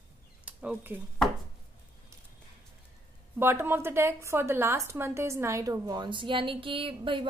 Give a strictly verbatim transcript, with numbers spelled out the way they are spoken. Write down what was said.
Okay, bottom of the deck for the last month is Knight of Wands, यानी कि भाई।